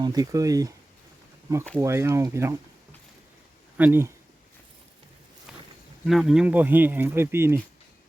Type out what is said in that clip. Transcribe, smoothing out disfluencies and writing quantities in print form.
ที่เคยมาขวยเอาพี่น้อง อันนี้ น้ำยังบ่แห้งเลยปีนี้